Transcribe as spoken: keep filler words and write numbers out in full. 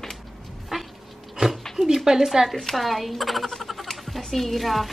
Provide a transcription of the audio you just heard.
Ay! Hindi pala satisfying, guys. Nasira.